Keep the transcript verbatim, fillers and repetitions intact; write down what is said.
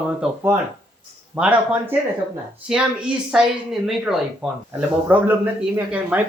હતો, પણ મારો ફોન છે ને સપના, સેમ ઈ સાઈઝ ની નીકળો ઈ ફોન, એટલે બહુ પ્રોબ્લેમ નથી. મેં કઈ.